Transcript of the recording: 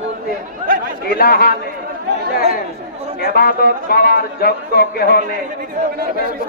ইলাহা নেই, ইবাদত পাওয়ার যোগ্য কেহ নেই।